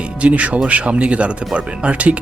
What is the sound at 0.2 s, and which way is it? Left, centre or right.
Speech, right.